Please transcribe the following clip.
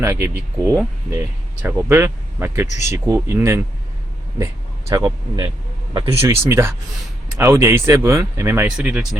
하게 믿고 작업을 맡겨주시고 있는 작업 맡겨주시고 있습니다. 아우디 A7 MMI3를 진행.